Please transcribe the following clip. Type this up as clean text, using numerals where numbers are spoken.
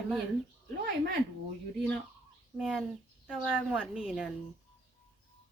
นี่ลอยมาดูอยู่ดีเนาะ แม่นแต่ว่างวดนี้นั่น